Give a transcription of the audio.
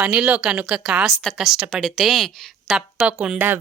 పనిలో కనుక కాస్త కష్టపడితే తప్పకుండా.